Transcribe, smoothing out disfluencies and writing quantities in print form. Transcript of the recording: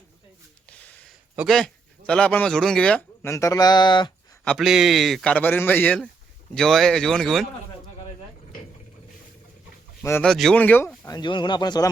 Okay, चला आपण मग जोडून घेऊया. नंतरला आपली कारभारीनबाई येईल जेवण घेऊन. मग आता जेवण घेऊ आणि जेवण घेऊन आपण चला.